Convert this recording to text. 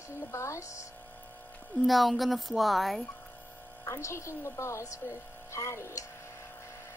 The bus? No, I'm gonna fly. I'm taking the bus with Patty.